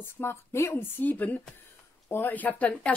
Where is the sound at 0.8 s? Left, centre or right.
Left.